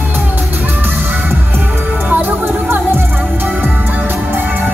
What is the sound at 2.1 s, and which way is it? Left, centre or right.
Music, right.